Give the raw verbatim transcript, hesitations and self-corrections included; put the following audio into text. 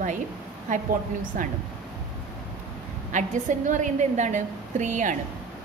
By hypotenuse ആണ്. Adjacent എന്ന് പറയുന്നത് എന്താണ്? ത്രീ ആണ്.